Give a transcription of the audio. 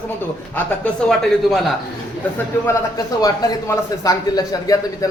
म्हणतो, आता कसं वाटेल तुम्हाला, तसं तुम्हाला आता कसं वाटणार हे तुम्हाला सांगतील, लक्षात घ्या. तर मी त्यांना.